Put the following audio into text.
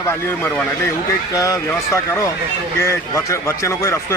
વાલીઓ મરવાના. એટલે એવું કંઈક વ્યવસ્થા કરો કે વચ્ચેનો કોઈ રસ્તો.